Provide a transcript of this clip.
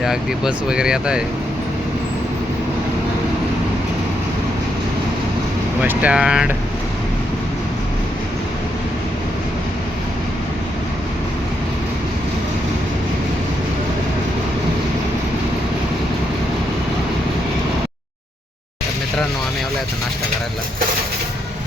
अगदी बस वगैरे येत आहे. Bus stand. तर मित्रांनो, आम्ही आलो आता नाश्ता करायला.